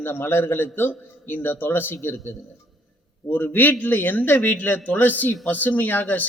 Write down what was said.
இந்த மலர்களுக்கும் இந்த துளசிக்கு இருக்குதுங்க. ஒரு வீட்டில், எந்த வீட்டில் துளசி பசுமையாக